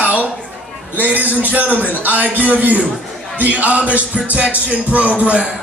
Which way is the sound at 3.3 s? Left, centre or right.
Right.